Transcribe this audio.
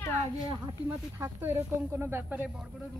তো আগে হাতিমাতি থাকতো এরকম কোনো ব্যাপারে বড় বড়।